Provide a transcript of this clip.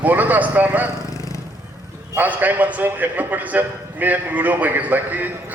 बोलत असताना आज काही माणसं, एकनाथ पाटील साहेब, मी एक व्हिडिओ बघितला की.